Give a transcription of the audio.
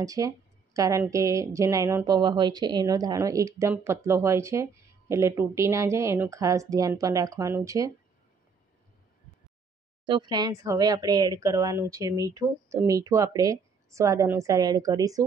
છે, કારણ કે જે નાયલોન પૌવા હોય છે એનો દાણો એકદમ પતલો હોય છે, એટલે તૂટી ના જાય એનું ખાસ ધ્યાન પણ રાખવાનું છે. તો ફ્રેન્ડ્સ, હવે આપણે એડ કરવાનું છે મીઠું. તો મીઠું આપણે સ્વાદ અનુસાર એડ કરીશું.